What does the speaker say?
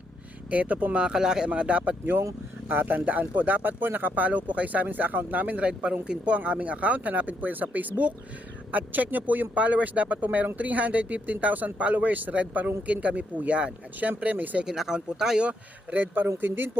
Ito po mga kalaki ang mga dapat nyong tandaan po. Dapat po nakapollow po kayo sa amin sa account namin. Red Parunquin po ang aming account. Hanapin po yan sa Facebook. At check nyo po yung followers. Dapat po mayroong 315,000 followers. Red Parunquin kami po yan. At syempre may second account po tayo. Red Parunquin din po.